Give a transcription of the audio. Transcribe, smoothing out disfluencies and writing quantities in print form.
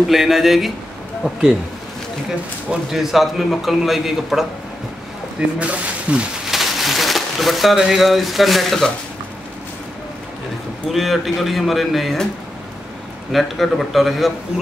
Plane आ जाएगी। Okay. ठीक है, और जे साथ में मक्खन मलाई का कपड़ा 3 मीटर। ठीक है, दुपट्टा रहेगा इसका नेट का। ये देखो पूरे आर्टिकल ही हमारे नए हैं, नेट का दुपट्टा रहेगा पूरा।